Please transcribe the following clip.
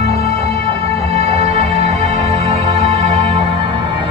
(no speech)